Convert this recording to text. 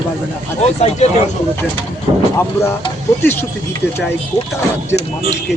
পারবে না। আজকে তারা প্রমাণ করেছেন। আমরা প্রতিশ্রুতি দিতে চাই গোটা রাজ্যের মানুষকে।